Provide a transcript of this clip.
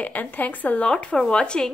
And thanks a lot for watching.